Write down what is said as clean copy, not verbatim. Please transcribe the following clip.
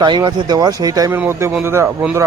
Time আছে দেওয়ার, সেই টাইমের মধ্যে বন্ধুরা।